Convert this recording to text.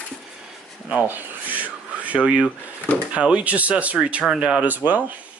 And I'll show you how each accessory turned out as well.